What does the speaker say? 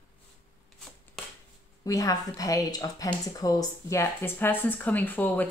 We have the Page of Pentacles. Yeah, this person's coming forward.